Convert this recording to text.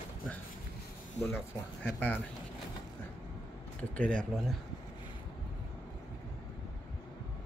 Bộ lọc HEPA này, cực kỳ đẹp luôn nhé.